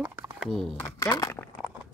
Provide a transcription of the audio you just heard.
みーちゃん。